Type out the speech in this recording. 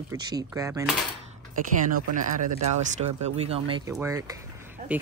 Super cheap grabbing a can opener out of the dollar store, but we gonna make it work.